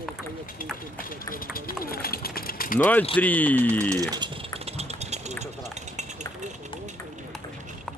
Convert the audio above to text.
0-3.